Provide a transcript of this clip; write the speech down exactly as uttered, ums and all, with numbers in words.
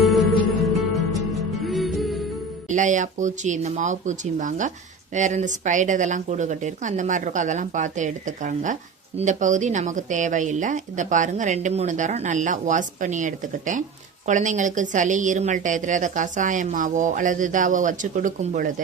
வெள்ளையா பூச்சி, இந்த மாவு பூச்சிம்பாங்க, வேறு இந்த ஸ்பைடர் இதெல்லாம் கூடு கட்டியிருக்கும், அந்த மாதிரி இருக்கும். அதெல்லாம் பார்த்து எடுத்துக்கோங்க. இந்த பகுதி நமக்கு தேவையில்லை. இதை பாருங்கள், ரெண்டு மூணு தரம் நல்லா வாஷ் பண்ணி எடுத்துக்கிட்டேன். குழந்தைங்களுக்கு சளி இருமல் டயத்தில் அதை கஷாயமாவோ அல்லது இதாவோ வச்சு கொடுக்கும் பொழுது.